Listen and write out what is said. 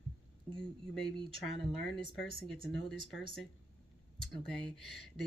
You may be trying to learn this person, get to know this person. Okay.